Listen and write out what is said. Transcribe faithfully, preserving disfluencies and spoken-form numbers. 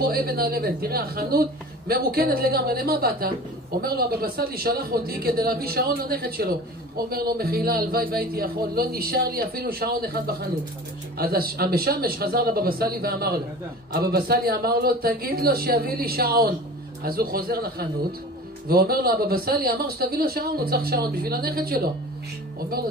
אבן על אבן, תראה, החנות מרוקנת לגמרי, למה באת? אומר לו, הבבא סאלי שלח אותי כדי להביא שעון לנכד שלו. אומר לו, מחילה, הלוואי והייתי יכול, לא נשאר לי אפילו שעון אחד בחנות. אז המשמש חזר לבבא סאלי ואמר לו, הבבא סאלי אמר לו, תגיד לו שיביא לי שעון. אז הוא חוזר לחנות ואומר לו, הבבא סאלי אמר שתביא לו שעון, הוא צריך שעון בשביל הנכד שלו. אומר לו,